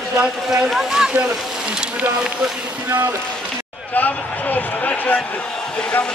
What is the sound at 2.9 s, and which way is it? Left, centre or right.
Speech, right.